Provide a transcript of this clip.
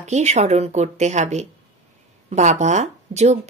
স্মরণ করতে হবে। বাবা যোগ।